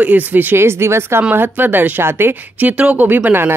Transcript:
इस विशेष दिवस का महत्व दर्शाते चित्रों को भी बनाना।